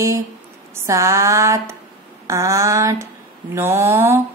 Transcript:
7, 8, 9.